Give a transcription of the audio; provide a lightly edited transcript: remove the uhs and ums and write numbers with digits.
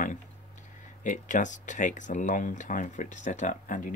It just takes a long time for it to set up, and you